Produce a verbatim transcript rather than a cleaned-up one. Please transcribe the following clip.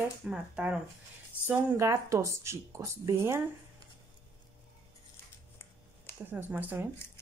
Mataron. Son gatos, chicos. Vean. Se los muestro bien.